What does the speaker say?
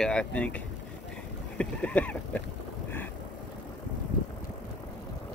I think.